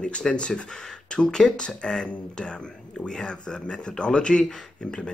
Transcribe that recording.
Extensive toolkit, and we have the methodology, implementation.